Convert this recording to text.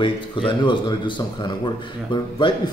Because I knew I was going to do some kind of work. Yeah. But right before.